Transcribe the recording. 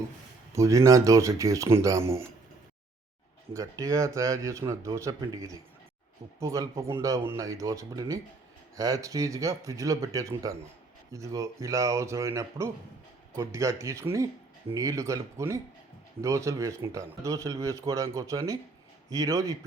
పుదీనా దోశ చేసుకుందాము. గట్టిగా తయారు చేసుకున్న దోశ పిండి ఇది. ఉప్పు కలపకుండా ఉన్న ఈ దోశ పిండిని యాజ్ ఫ్రిడ్జ్లో పెట్టేసుకుంటాను. ఇదిగో ఇలా అవసరమైనప్పుడు కొద్దిగా తీసుకుని నీళ్లు కలుపుకుని దోశలు వేసుకుంటాను. దోశలు వేసుకోవడానికి కోసాన్ని ఈరోజు.